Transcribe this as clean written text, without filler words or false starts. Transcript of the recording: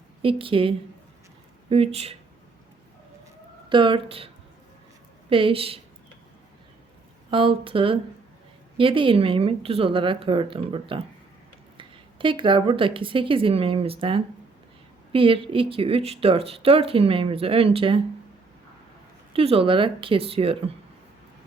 2, 3, 4, 5, 6, 7 ilmeğimi düz olarak ördüm burada. Tekrar buradaki 8 ilmeğimizden 1, 2, 3, 4. 4 ilmeğimizi önce düz olarak kesiyorum.